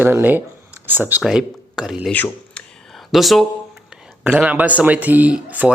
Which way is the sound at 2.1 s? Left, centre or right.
Left.